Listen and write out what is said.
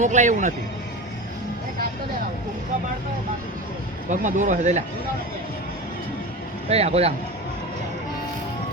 મોકલાય એવું નથી. પગમાં દોરો છે દેલા. કઈ આખો જામ.